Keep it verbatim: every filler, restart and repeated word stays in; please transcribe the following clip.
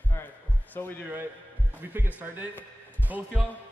All right, so what we do, right? We pick a start date. Both y'all.